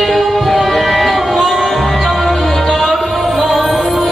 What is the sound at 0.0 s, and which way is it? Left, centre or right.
Music, centre.